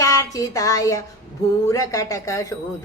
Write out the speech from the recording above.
అర్చితాయ భూరకటక.